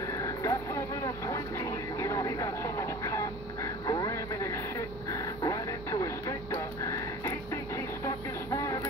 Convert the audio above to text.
That's why little Twinkie, you know, he got so much cock ramming his shit right into his sphincter. He thinks he's fucking smart.